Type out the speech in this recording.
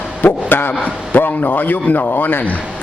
ปุกพองหนอยุบหนอนั่น